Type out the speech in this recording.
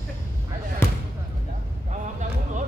Không, không, muốn nữa.